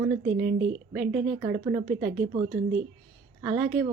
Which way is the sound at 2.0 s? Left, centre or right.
Right.